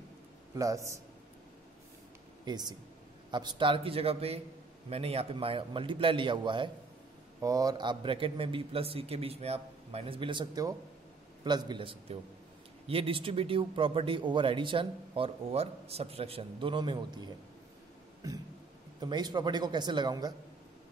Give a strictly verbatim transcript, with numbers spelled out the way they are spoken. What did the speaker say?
plus A C. अब star की जगह पे मैंने यहाँ पे मल्टीप्लाई लिया हुआ है और आप ब्रैकेट में बी प्लस सी के बीच में आप माइनस भी ले सकते हो, प्लस भी ले सकते हो। ये distributive property over addition और ओवर सब्सट्रैक्शन दोनों में होती है। तो मैं इस प्रॉपर्टी को कैसे लगाऊंगा?